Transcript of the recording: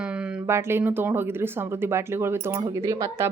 ಬಾಟ್ಲಿನೂ ತೊಗೊಂಡು ಹೋಗಿದ್ರಿ, ಸಮೃದ್ಧಿ ಬಾಟ್ಲಿಗಳು ಭೀ ತೊಗೊಂಡು ಹೋಗಿದ್ರಿ. ಮತ್ತು.